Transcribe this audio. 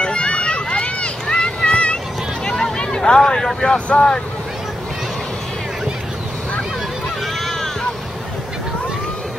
Allie, don't be outside.